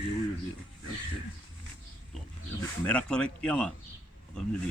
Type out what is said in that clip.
Buyur diyor. Dolduruyor. Merakla bekliyor ama adam ne diyor?